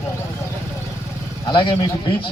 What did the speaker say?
అలాగే మీకు బీచ్.